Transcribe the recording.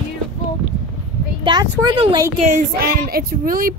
That's where the lake is, and it's really